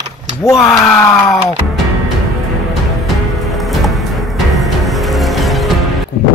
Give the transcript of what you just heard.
Wow!